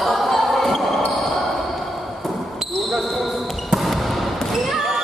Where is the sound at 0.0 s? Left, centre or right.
Centre.